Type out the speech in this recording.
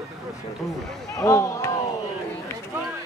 Oh.